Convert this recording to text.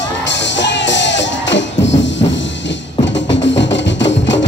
(no speech)